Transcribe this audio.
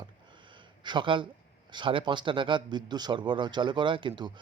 সকাল 5:30 নাগাদ বিদ্যুৎ সরবরাহ চালু করা হয়, কিন্তু